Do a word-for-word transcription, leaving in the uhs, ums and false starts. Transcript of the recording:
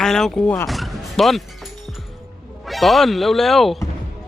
ายแล้วกูอ่ะต้น ต้น เร็วๆ